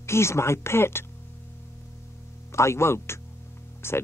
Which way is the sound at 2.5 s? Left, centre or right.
Left.